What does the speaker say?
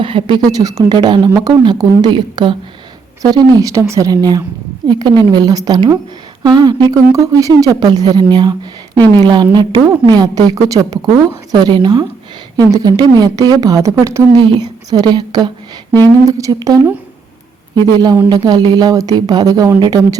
హ్యాపీగా చూసుకుంటాడు, ఆ నమ్మకం నాకు ఉంది అక్క. సరే, నీ ఇష్టం శరణ్య, ఇక నేను వెళ్ళొస్తాను. నీకు ఇంకొక విషయం చెప్పాలి శరణ్య. నేను ఇలా అన్నట్టు మీ అత్తయ్యకు చెప్పుకో, సరేనా? ఎందుకంటే మీ అత్తయ్య బాధపడుతుంది. సరే అక్క, నేనెందుకు చెప్తాను? ఇది ఇలా ఉండగా లీలావతి బాధగా ఉండటం.